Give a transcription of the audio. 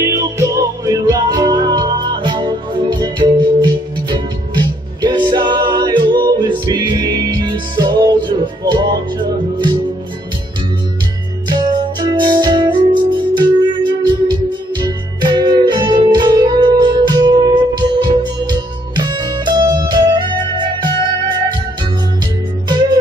Going round. Guess I always be a soldier of fortune.